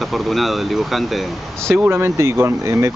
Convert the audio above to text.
Afortunado del dibujante. Seguramente, y me